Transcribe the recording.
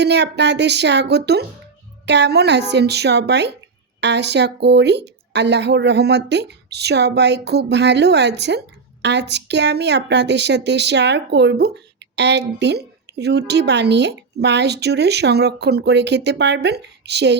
আপনাদের স্বাগতম। কেমন আছেন সবাই? আশা করি আল্লাহর রহমতে সবাই খুব ভালো আছেন। আজকে আমি আপনাদের সাথে শেয়ার করব একদিন রুটি বানিয়ে মাস জুড়ে সংরক্ষণ করে খেতে পারবেন সেই।